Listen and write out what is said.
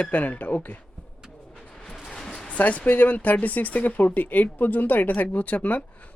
প্যানেলটা। ওকে, সাইজ পেয়ে যাবেন 36 থেকে 48 পর্যন্ত। আর এটা থাকবে হচ্ছে আপনার